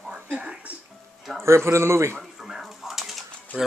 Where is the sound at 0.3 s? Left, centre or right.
Right.